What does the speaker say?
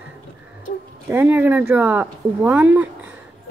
Then you're going to draw one.